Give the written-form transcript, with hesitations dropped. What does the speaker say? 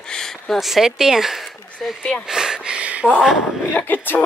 No sé, tía. No sé, tía. ¡Wow! Mira qué chulo.